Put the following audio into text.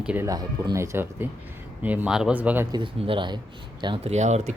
केलेलं आहे पूर्ण याच्यावरती. म्हणजे मार्बल्स बघा किती सुंदर आहे. त्यानंतर यावरती.